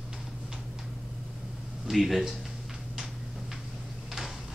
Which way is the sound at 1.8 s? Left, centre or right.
Centre.